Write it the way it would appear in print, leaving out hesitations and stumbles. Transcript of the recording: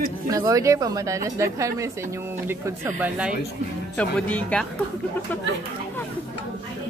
Nag-order pa matalas daghan man sa inyong likod sa balay sa bodega.